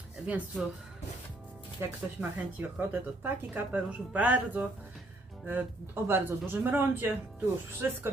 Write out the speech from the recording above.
Więc tu, jak ktoś ma chęć i ochotę, to taki kapelusz o bardzo dużym rondzie. Tu już wszystko.